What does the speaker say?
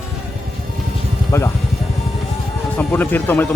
बघा, संपूर्ण फिरतो म्हणजे.